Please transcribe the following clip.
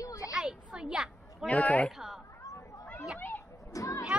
To 8, so yeah. Okay. Yeah.